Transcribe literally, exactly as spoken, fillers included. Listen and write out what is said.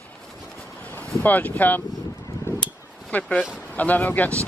As far as you can, clip it, and then it'll get